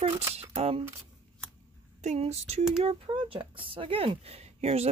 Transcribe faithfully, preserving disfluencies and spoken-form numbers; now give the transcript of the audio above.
Um, things to your projects. Again, here's a